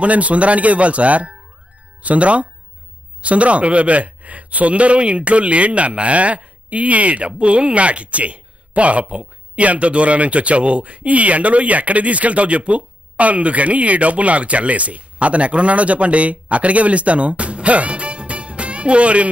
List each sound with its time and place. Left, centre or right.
0.0 s speech: right